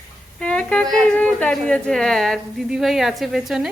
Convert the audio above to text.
একা একাই দাঁড়িয়ে আছে। হ্যাঁ, আর দিদিভাই আছে পেছনে।